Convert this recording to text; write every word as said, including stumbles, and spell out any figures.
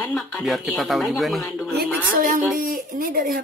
Biar kita tahu juga nih. Ini pixel yang di ini dari H P.